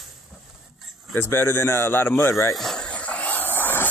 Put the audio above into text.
That's better than a lot of mud, right?